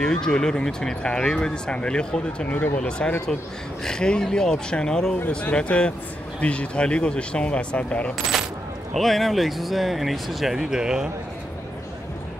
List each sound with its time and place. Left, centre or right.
0.0 s speech: centre
8.9 s speech: centre